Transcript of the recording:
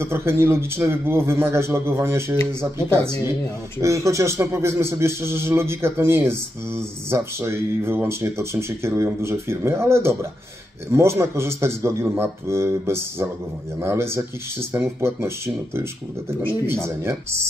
To trochę nielogiczne by było wymagać logowania się z aplikacji. No tak, nie, oczywiście. Chociaż no powiedzmy sobie szczerze, że logika to nie jest zawsze i wyłącznie to, czym się kierują duże firmy, ale dobra. Można korzystać z Google Map bez zalogowania, no ale z jakichś systemów płatności, no to już kurde tego nie widzę, nie?